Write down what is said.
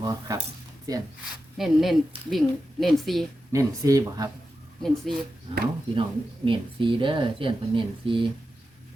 บ่ครับเซียน เน้นเน้นวิ่งเน้นซี เน้นซีบ่ครับ เน้นซี เอาพี่น้องเน้นซีเด้อเซียนเพิ่นเน้นซี